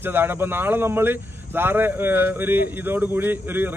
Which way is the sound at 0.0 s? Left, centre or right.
Centre.